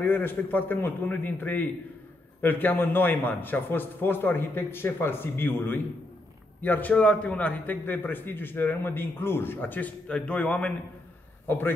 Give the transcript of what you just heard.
Eu îi respect foarte mult. Unul dintre ei îl cheamă Neumann și a fost fostul arhitect șef al Sibiului, iar celălalt e un arhitect de prestigiu și de renumă din Cluj. Acești doi oameni au proiectat.